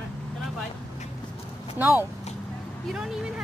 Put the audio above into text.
Can I buy them? No. You don't even have.